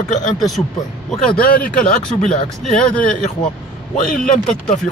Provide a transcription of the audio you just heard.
أن تسبه، وكذلك العكس بالعكس. لهذا يا إخوة، وإن لم تتفقوا.